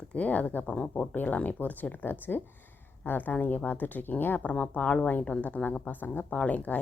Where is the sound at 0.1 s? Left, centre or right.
Left.